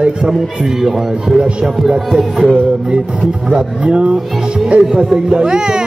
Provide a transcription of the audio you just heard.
Avec sa monture, elle peut lâcher un peu la tête, mais tout va bien. Elle passe à une.